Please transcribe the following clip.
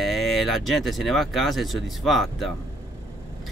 La gente se ne va a casa insoddisfatta.